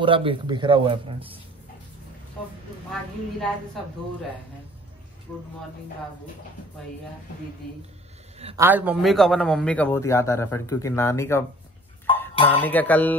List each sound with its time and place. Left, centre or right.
0.0 s speech: centre
8.4 s a man's voice: centre
8.6 s a man's voice: centre